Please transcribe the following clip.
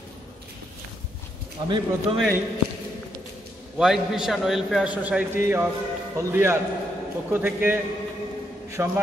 আমি প্রথমেই White Vision Welfare Society of হলদিয়ার পক্ষ থেকে সম্মান।